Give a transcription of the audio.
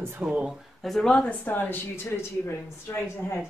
Hall. There's a rather stylish utility room straight ahead.